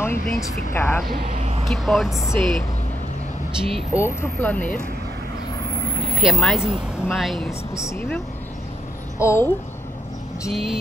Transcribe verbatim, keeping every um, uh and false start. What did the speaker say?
Identificado, que pode ser de outro planeta, que é mais, mais possível, ou de.